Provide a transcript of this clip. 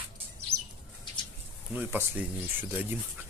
Ну и последнюю еще дадим.